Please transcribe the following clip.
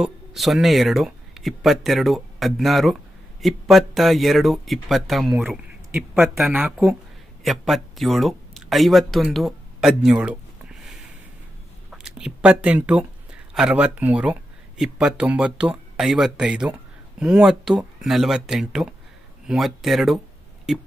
02 22 16 22 23 24 77 51 17 28 63 29 55 30 48 32.